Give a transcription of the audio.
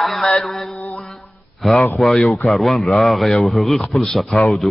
يعملون. هاخوا یو کاروان راغی او هغه خپل سقاو د.